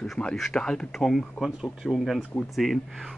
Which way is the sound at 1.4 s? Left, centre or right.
Centre.